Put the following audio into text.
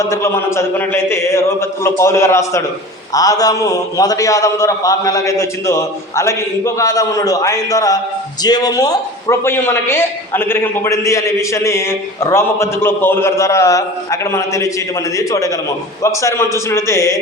పత్రికలో మనం చదువుకున్నట్లయితే రోమపత్రికలో పౌలు గారు రాస్తాడు, ఆదాము మొదటి ఆదాము ద్వారా పాపం ఎలాగైతే వచ్చిందో అలాగే ఇంకొక ఆదాము ఉన్నాడు, ఆయన ద్వారా జీవము కృపయు మనకి అనుగ్రహింపబడింది అనే విషయాన్ని రోమపత్రికలో పౌలు గారి ద్వారా అక్కడ మనం తెలియచేయటం అనేది చూడగలము. ఒకసారి మనం చూసినట్లయితే